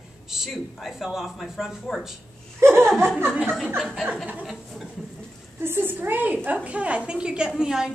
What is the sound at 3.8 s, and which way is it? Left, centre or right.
Speech, centre.